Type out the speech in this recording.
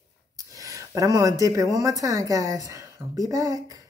But I'm going to dip it one more time, guys. I'll be back.